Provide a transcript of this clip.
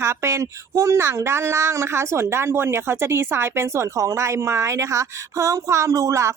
เป็นหุ้มหนังด้านล่างนะคะ ส่วนด้านบนเนี่ยเขาจะดีไซน์เป็นส่วนของลายไม้นะคะ เพิ่มความหรูหรา